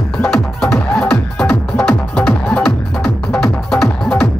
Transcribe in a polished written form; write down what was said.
(no speech)